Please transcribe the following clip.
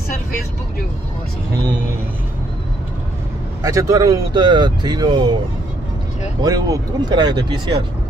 اصل فيس بڪ جو. اڇا، تورو ته ٿي ويو، وري اهو ڪونه ڪرايو ته PCR؟